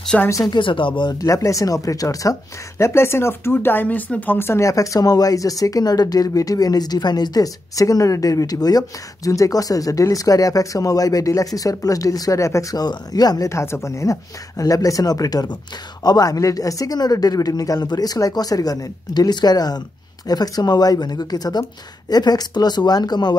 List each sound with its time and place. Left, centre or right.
0.1 s speech: centre
0.5 s speech: left
1.1 s speech: left
2.8 s speech: left
12.7 s speech: left
13.5 s speech: left